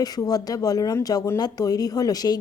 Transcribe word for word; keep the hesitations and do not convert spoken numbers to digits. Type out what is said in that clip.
সুভদ্রা, বলরাম, জগন্নাথ তৈরি হলো সেই।